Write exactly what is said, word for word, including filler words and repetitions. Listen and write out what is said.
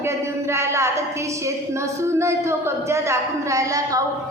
देऊन राहिला. आता ते शेत नसूनही तो कब्जा दाखवून राहिला काऊ.